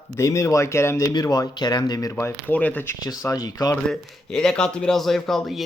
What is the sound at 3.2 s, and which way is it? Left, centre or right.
Speech, left.